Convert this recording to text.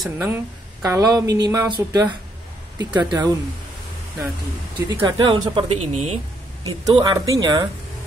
Seneng kalau minimal sudah 3 daun. Nah, di 3 daun seperti ini, itu artinya